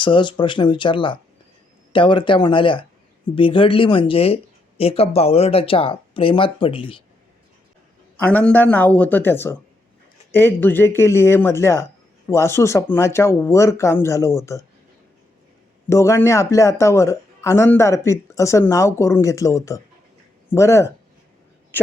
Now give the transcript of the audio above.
सहज प्रश्न विचारला. त्यावर त्या म्हणाल्या, बिघडली म्हणजे एका बावळटाच्या प्रेमात पडली. आनंदा नाव होतं त्याचं. एक दुजे के लियेमधल्या वासू सपनाच्या वर काम झालं होतं. दोघांनी आपल्या हातावर आनंदा अर्पित असं नाव करून घेतलं होतं. बरं.